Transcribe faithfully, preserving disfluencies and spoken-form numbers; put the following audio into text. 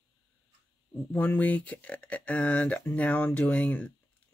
one week, and now I'm doing